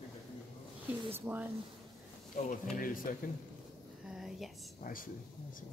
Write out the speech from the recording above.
He was one. Oh, of Henry II? Yes. I see. I see.